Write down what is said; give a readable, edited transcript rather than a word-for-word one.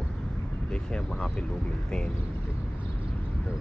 देखें अब वहाँ पे लोग मिलते हैं नहीं मिलते। तो।